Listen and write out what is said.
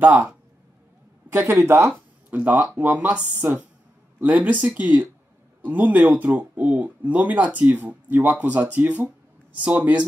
Dá. O que é que ele dá? Ele dá uma maçã. Lembre-se que no neutro, o nominativo e o acusativo são a mesma.